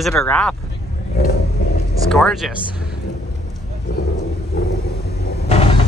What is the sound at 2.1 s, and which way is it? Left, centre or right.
Speech, centre.